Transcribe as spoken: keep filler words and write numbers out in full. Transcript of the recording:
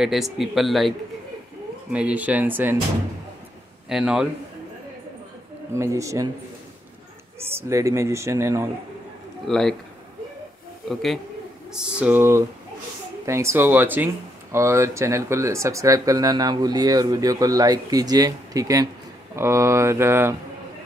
Greatest people like magicians and and all, magician, lady magician and all, like, okay. So thanks for watching और channel को subscribe करना ना भूलिए और video को लाइक कीजिए, ठीक है। और।